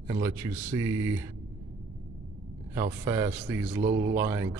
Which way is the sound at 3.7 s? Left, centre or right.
Right.